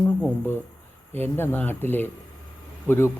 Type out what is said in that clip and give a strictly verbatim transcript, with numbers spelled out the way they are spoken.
മുമ്പ് എന്റെ നാട്ടിലെ ഒരു.